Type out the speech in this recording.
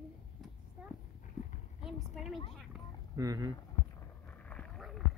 Stuff. And Spider-Man cat. Mm-hmm.